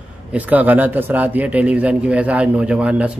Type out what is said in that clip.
इसका गलत असरात ये टेलीविज़न की वजह से आज नौजवान नस्ल।